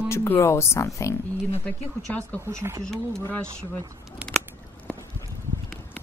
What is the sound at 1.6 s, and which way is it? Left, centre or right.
Speech, centre.